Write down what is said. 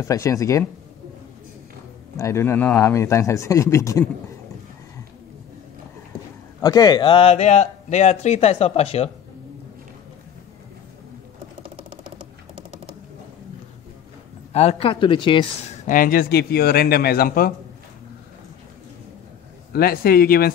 Fractions again. I do not know how many times I say begin. Okay, there are three types of partial. I'll cut to the chase and just give you a random example. Let's say you're given